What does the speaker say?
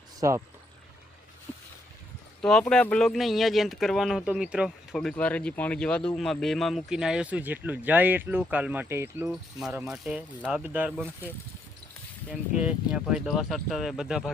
સાફ. તો આપણે આ બ્લોગને અહીંયા જ અંત કરવાનો હતો મિત્રો. થોડીક વાર હજી પાણી જવા દઉં. માં બેમાં મૂકીને આવ્યો છું. જેટલું જાય એટલું કાલ માટે, એટલું મારા માટે લાભદાર બનશે, કેમ કે અહીંયા ભાઈ દવા છાંટતા બધા.